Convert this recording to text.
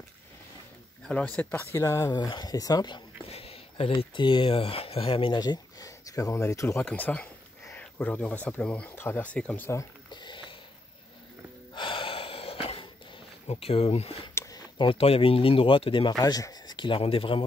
Alors cette partie-là est simple. Elle a été réaménagée, parce qu'avant on allait tout droit comme ça. Aujourd'hui on va simplement traverser comme ça. Donc dans le temps il y avait une ligne droite au démarrage, ce qui la rendait vraiment